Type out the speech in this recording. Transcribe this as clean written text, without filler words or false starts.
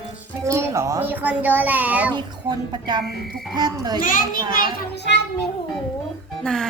ไม่ขึ้นเหรอ มีคนดูแล้ว อ๋อมีคนประจำทุกแท่นเลย แม่ ใช่ไหม นี่ไง คะ ธรรมชาติมีหู ไหน